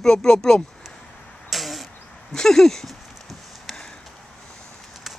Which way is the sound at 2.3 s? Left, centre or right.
Centre.